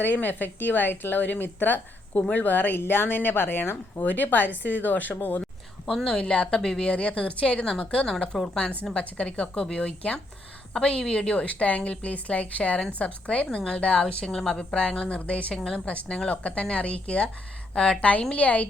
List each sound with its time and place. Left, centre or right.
0.0 s speech: left
2.7 s speech: left
5.8 s a woman's voice: centre
6.9 s a woman's voice: left
8.1 s a woman's voice: centre
8.9 s a woman's voice: left
14.3 s a woman's voice: centre; by 18.7 s left